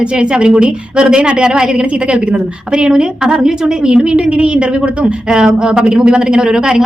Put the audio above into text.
കഴിച്ച് അവരും കൂടി വെറുതെ നാട്ടുകാരെ വായിലിരിക്കുന്ന ചീത്ത കേൾപ്പിക്കുന്നത്. അപ്പൊ രേണുവിന് അത് അറിഞ്ഞു വെച്ചുകൊണ്ട് വീണ്ടും വീണ്ടും എന്തിനാ ഈ ഇന്റർവ്യൂ കൊടുത്തും പബ്ലിക്കിന് മുമ്പിൽ വന്നിട്ട് ഇങ്ങനെ ഓരോരോ കാര്യങ്ങൾ.